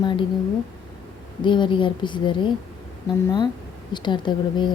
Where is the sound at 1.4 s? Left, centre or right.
Centre.